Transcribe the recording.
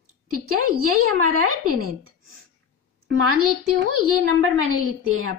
ठीक है, यही हमारा है 10th। मान लेती हूँ ये नंबर मैंने लिख दिया यहाँ।